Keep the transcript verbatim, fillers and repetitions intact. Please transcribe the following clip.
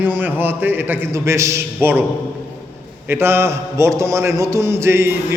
নিয়মে হওয়াতে এটা কিন্তু বেশ বড়। এটা বর্তমানে নতুন যেই।